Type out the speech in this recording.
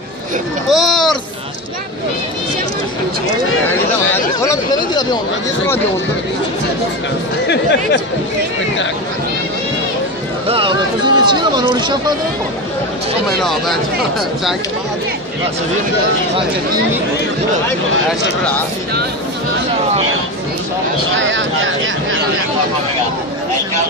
Forza! Lì davanti. Quella, la vedi la bionda? Dietro la bionda. Bravo, è così vicino ma non riusciamo a fare delle foto. Come no, beh, c'è anche Ma se viene anche Timmy, è sempre là.